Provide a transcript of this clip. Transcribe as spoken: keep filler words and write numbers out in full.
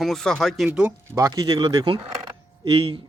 সমস্যা হয়, কিন্তু বাকি যেগুলো দেখুন এই।